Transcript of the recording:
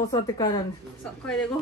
座って帰らん。そう、これで5